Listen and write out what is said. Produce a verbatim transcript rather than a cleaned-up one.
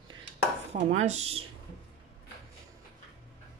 Fromage.